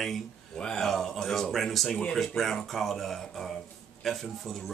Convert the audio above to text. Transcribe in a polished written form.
Wow. On his brand new single with Chris Brown called "Effing for the